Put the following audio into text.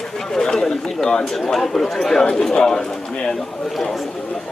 ติดต่อจะ แม่น